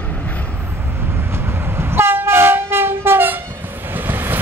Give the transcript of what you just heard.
(no speech)